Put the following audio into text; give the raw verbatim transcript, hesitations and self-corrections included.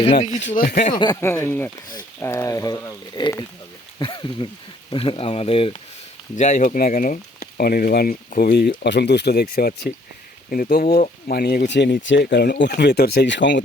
না। আমাদের যাই হোক না কেন, অনির্বাণ খুবই অসন্তুষ্ট দেখতে পাচ্ছি, কিন্তু তবুও মানিয়ে গুছিয়ে নিচ্ছে, কারণ ওর ভেতর সেই ক্ষমতা।